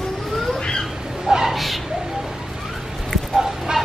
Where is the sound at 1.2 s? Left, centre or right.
Centre.